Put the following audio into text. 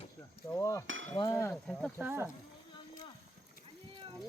나와. 와, 잘 탔다.